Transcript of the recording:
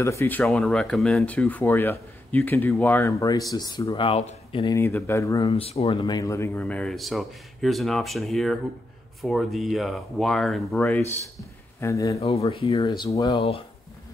The other feature I want to recommend too for you, you can do wire and braces throughout in any of the bedrooms or in the main living room areas. So here's an option here for the wire and brace, and then over here as well.